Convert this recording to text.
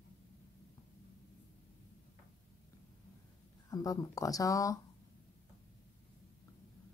한번 묶어서.